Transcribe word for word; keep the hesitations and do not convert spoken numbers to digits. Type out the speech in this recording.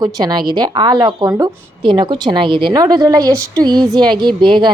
ಚೆನ್ನಾಗಿದೆ, ಹಾಲು ಹಾಕ್ಕೊಂಡು ತಿನ್ನೋಕ್ಕೂ ಚೆನ್ನಾಗಿದೆ. ನೋಡಿದ್ರಲ್ಲ ಎಷ್ಟು ಈಸಿಯಾಗಿ ಬೇಗ.